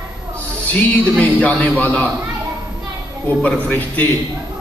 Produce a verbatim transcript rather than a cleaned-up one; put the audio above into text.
सीध में जाने वाला ऊपर फरिश्ते।